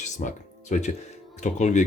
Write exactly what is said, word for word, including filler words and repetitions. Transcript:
Smak. Słuchajcie, ktokolwiek